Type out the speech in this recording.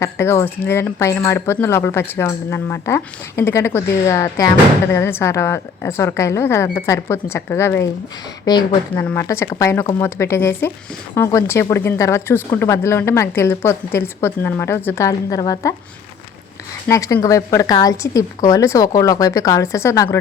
కరెక్ట్గా వస్తుంది. లేదంటే పైన మాడిపోతుంది, లోపల పచ్చిగా ఉంటుంది అనమాట. ఎందుకంటే కొద్దిగా తేమ ఉంటుంది కదా సొరకాయలు, అదంతా సరిపోతుంది, చక్కగా వేగిపోతుంది అనమాట. చక్క పైన ఒక మూత పెట్టేసేసి కొంచెంసేపు ఉడికిన తర్వాత చూసుకుంటూ మధ్యలో ఉంటే మనకు తెలిసిపోతుంది అనమాట. కాలిన తర్వాత నెక్స్ట్ ఇంకో వైపు కూడా కాల్చి తిప్పుకోవాలి. సో ఒకళ్ళు ఒకవైపు కాలుస్తారు. సో నాకు.